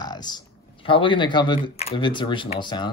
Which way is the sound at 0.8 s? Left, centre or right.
Centre.